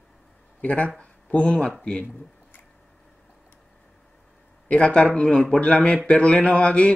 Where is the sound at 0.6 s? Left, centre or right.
Left.